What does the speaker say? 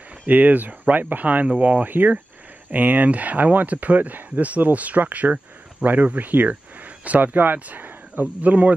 is right behind the wall here, and I want to put this little structure right over here. So I've got a little more